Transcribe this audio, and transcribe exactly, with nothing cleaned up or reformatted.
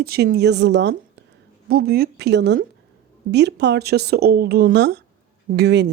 İçin yazılan bu büyük planın bir parçası olduğuna güvenin.